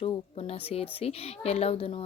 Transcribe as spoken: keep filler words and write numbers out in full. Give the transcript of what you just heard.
ಉಪ್ಪನ್ನು ಸೇರಿಸಿ ಎಲ್ಲವುದನ್ನು.